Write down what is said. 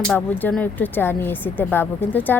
বাবুর জন্য একটু চা নিয়ে এসেছি, তো বাবু কিন্তু চা।